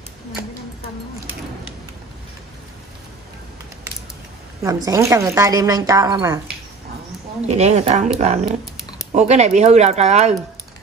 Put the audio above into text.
Làm sẵn cho người ta đem lên cho thôi mà. Chứ để người ta không biết làm nữa. Ô cái này bị hư rồi trời ơi.